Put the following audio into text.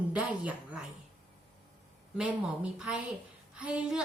ได้อย่างไร แม่หมอมีไพ่ให้เลือก